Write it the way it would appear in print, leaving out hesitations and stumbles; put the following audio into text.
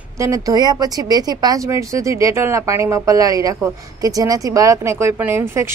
તેને ધોયા પછી 2થી 5 મિનિટ સુધી ડેટોલના પાણીમાં પલાળી રાખો કે જેનાથી બાળકને કોઈ પણ ઇન્ફેક્શન.